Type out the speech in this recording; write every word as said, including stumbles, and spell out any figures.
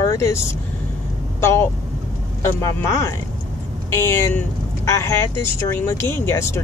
Furthest thought of my mind. And I had this dream again yesterday.